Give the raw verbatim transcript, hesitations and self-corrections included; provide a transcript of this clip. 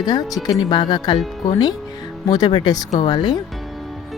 చికెన్ని బాగా కలుపుకొని మూత పెట్టేసుకోవాలి.